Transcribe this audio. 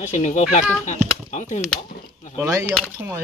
Nó sẽ nửa vào lạc cái hỏng thêm đó. Có lấy thông.